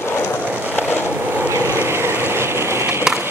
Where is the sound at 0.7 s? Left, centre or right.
Left.